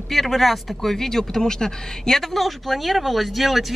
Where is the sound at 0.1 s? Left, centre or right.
Centre.